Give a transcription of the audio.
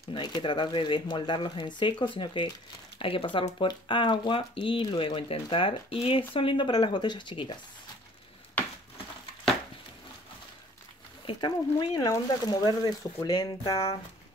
No hay que tratar de desmoldarlos en seco, sino que hay que pasarlos por agua y luego intentar. Y son lindos para las botellas chiquitas. Estamos muy en la onda como verde suculenta.